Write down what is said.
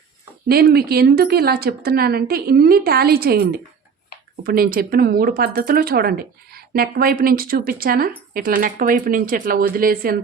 నేను మీకు ఎందుకు ఇలా చెప్తున్నానంటే ఇన్ని టాలీ చేయండి. ఇప్పుడు నేను చెప్పిన 3 పద్ధతులు చూడండి. నెక్ వైపు నుంచి చూపించానా, ఇట్లా నెక్ వైపు నుంచి ఇట్లా వదిలేసి.